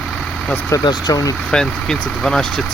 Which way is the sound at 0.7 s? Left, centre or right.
Left.